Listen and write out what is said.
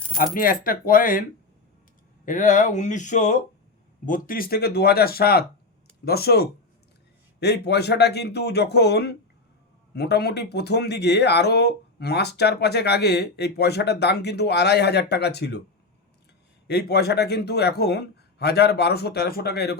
আপনি একটা কয়েন, এটা 1932 থেকে 2007। দর্শক, এই পয়সাটা কিন্তু যখন মোটামুটি প্রথম দিকে, আরও মাস 4-5 আগে এই পয়সাটার দাম কিন্তু 2500 টাকা ছিল। এই পয়সাটা কিন্তু এখন 1000, 1200, 1300 টাকা এরকম।